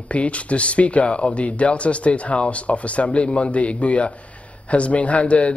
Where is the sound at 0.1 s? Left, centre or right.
Left.